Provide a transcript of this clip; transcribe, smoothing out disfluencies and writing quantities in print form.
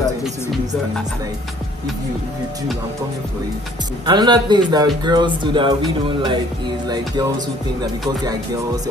Like, if you do, I'm coming for you. Another thing that girls do that we don't like is like girls who think that because they are girls,